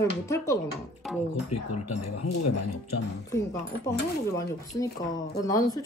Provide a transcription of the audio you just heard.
잘 못할 거잖아. 뭐. 그것도 있고 일단 내가 한국에 많이 없잖아. 그러니까 오빠가 한국에 많이 없으니까 나는 솔직히.